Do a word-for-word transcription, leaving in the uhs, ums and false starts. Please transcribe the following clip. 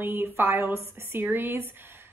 Files series.